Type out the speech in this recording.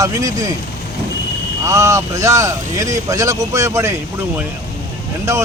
అవినీతిని ఏది ప్రజలకు ఉపయోగపడే ఇప్పుడు ఎండ.